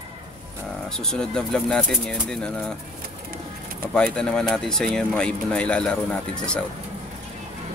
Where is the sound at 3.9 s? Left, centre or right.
Centre.